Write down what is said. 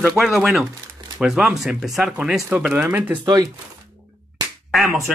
¿De acuerdo? Bueno, pues vamos a empezar con esto. Verdaderamente estoy emocionado.